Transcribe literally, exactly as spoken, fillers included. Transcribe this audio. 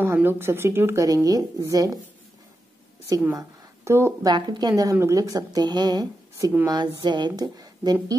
हम लोग सब्सटीट्यूट करेंगे z sigma, तो ब्रैकेट के अंदर हम लोग लिख सकते हैं sigma z, then E.